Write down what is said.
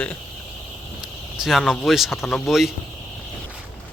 96, 97।